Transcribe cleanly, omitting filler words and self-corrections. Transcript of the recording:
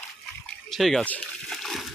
ঠিক আছে।